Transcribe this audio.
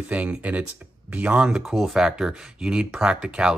Thing, and it's beyond the cool factor. You need practicality.